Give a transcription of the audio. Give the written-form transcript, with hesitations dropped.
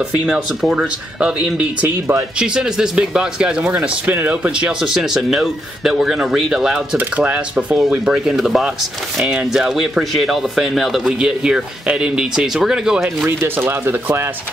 The female supporters of MDT, but she sent us this big box, guys, and we're going to spin it open. She also sent us a note that we're going to read aloud to the class before we break into the box, and we appreciate all the fan mail that we get here at MDT. So we're going to go ahead and read this aloud to the class.